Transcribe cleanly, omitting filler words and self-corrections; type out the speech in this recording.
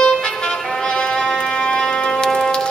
(no speech)